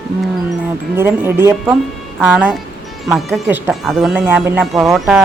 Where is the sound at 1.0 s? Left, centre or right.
Centre.